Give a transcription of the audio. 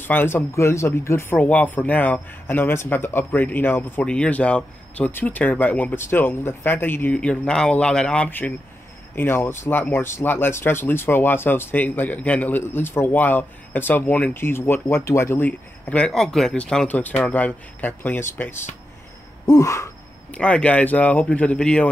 Fine. At least I'm good. At least I'll be good for a while for now. I know I'm going to have to upgrade, you know, before the year's out to a 2 terabyte one. But still, the fact that you're now allowed that option, you know, it's a lot more, it's a lot less stress, at least for a while. So, like, again, at least for a while, and self wondering, geez, what do I delete? I can be like, oh, good, I can just download to an external drive, got plenty of space. Whew. All right, guys, I hope you enjoyed the video.